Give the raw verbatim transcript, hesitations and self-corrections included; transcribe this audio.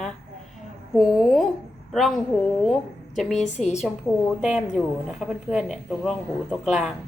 หู ร่องหูจะมีสีชมพูแต้มอยู่นะคะเพื่อนๆเนี่ยตรงร่องหูตรงกลาง